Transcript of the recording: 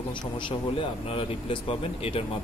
সমস্যা হলে আপনারা রিপ্লেস পাবেন এটার মাধ্যমে।